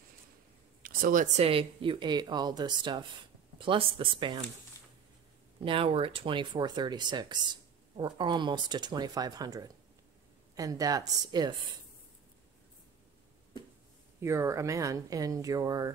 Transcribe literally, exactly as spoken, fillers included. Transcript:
So let's say you ate all this stuff plus the Spam. Now we're at twenty-four thirty-six. We're almost to twenty-five hundred. And that's if you're a man and you're